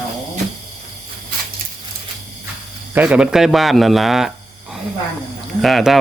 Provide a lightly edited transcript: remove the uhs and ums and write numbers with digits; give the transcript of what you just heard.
ไก่กับมันไก่บ้านนั่นล่ะ ไก่บ้านนั่นล่ะ ถ้า